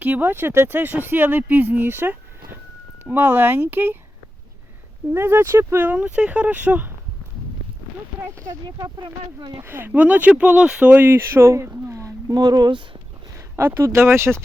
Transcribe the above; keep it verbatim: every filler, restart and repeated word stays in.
Бачите, цей, що сіяли пізніше, маленький. Не зачепило, ну це й хорошо. Тут редька, яка примерзла, яка ні. Воно чи полосою йшов Видно. мороз. А тут давай зараз.